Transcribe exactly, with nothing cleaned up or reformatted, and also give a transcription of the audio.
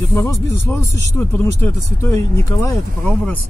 Дед Мороз, безусловно, существует, потому что это святой Николай, это прообраз.